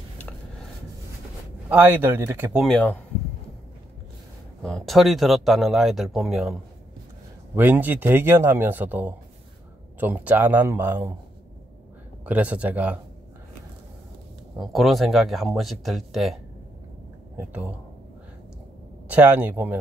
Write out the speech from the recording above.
아이들 이렇게 보면 철이 들었다는 아이들 보면 왠지 대견하면서도 좀 짠한 마음. 그래서 제가 그런 생각이 한 번씩 들 때 또 채안이 보면.